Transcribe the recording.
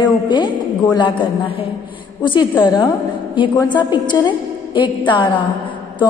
ऊ पे गोला करना है। उसी तरह ये कौन सा पिक्चर है? एक तारा। तो।